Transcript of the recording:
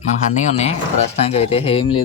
మనకు అన్నీ ఉన్నాయి ప్రస్తుతానికి అయితే, ఏం లేదు.